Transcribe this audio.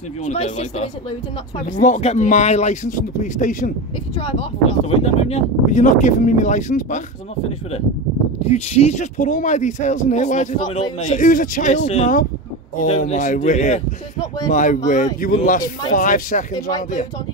If you want to go like that. My system isn't loading, that's why we're Not get my licence from the police station. If you drive off, You'll have to wait then, won't you? But you're not giving me my licence back. Because I'm not finished with it. She's just put all my details in there. Why It's not coming up, mate. So who's a child Listen, now? Oh my word. So it's not working on My word. mine. You wouldn't last 5 seconds round here. It might load on.